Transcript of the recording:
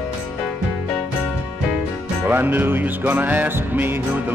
Well, I knew you was gonna ask me who the